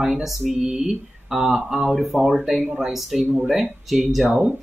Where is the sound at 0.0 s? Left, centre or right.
Centre.